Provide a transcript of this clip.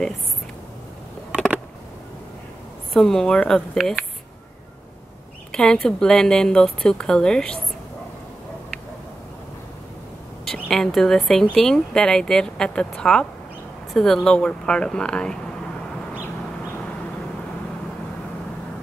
This. Some more of this, kind of to blend in those two colors, and do the same thing that I did at the top to the lower part of my eye.